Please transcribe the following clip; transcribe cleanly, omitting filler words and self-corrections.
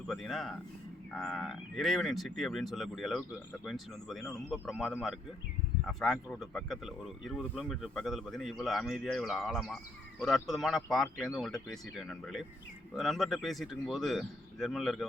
பார்த்தீங்கன்னா இறைவனின் சிட்டி அப்படின்னு சொல்லக்கூடிய அளவுக்கு அந்த குயின்ஸ்டன் வந்து பார்த்திங்கன்னா ரொம்ப பிரமாதமாக இருக்குது. ஃப்ராங்க்ஃபர்ட் பக்கத்தில் ஒரு 20 கிலோமீட்டர் பக்கத்தில் பார்த்திங்கன்னா இவ்வளோ அமைதியாக, இவ்வளோ ஆழமாக ஒரு அற்புதமான பார்க்லேருந்து உங்கள்கிட்ட பேசிகிட்டு இருக்கேன் நண்பர்களே. நண்பர்கிட்ட பேசிகிட்டு இருக்கும்போது ஜெர்மனில் இருக்க.